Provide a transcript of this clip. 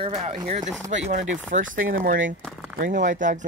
Out here, this is what you want to do first thing in the morning. Bring the white dogs.